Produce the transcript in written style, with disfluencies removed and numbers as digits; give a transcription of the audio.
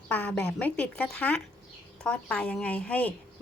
ปลาแบบไม่ติดกระทะ ทอดปลายังไงให้